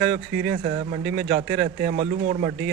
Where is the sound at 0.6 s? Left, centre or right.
Right.